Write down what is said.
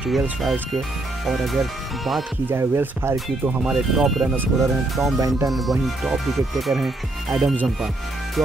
Wales Fyers के। और अगर बात की जाए वेल्स फायर की तो हमारे top run scorer हैं टॉम बैंटन, वहीं top wicket taker हैं एडम जम्पा। तो।